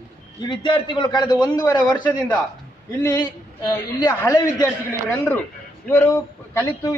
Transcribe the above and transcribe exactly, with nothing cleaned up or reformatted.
ಈ ವಿದ್ಯಾರ್ಥಿಗಳು ಕಳೆದ ಒಂದೂವರೆ ವರ್ಷದಿಂದ ಇಲ್ಲಿ ಇಲ್ಲಿ ಹಳೆ ವಿದ್ಯಾರ್ಥಿಗಳು ಇವರೆಲ್ಲರೂ ಇವರು ಕಲಿತು.